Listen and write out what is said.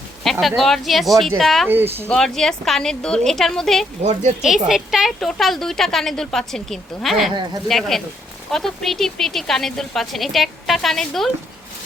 একটা gorgeous Sita, gorgeous কানের দুল। এটার মধ্যে এই সেটটায় টোটাল দুইটা কানের দুল পাচ্ছেন কিন্তু। হ্যাঁ, দেখেন কত প্রিটি প্রিটি কানের দুল পাচ্ছেন। এটা একটা কানের দুল।